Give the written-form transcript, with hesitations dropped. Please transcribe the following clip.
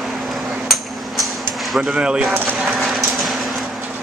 Brendan Elliott.